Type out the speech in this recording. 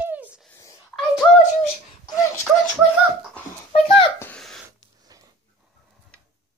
I told you, Grinch, Grinch, wake up! Wake up!